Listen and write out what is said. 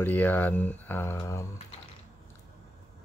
Kemudian.